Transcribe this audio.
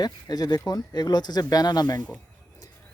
এই যে দেখুন, এগুলো হচ্ছে যে ব্যানানা ম্যাঙ্গো।